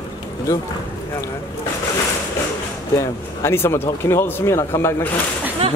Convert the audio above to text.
You do? Yeah, man. Damn. I need someone to hold. Can you hold this for me and I'll come back next time?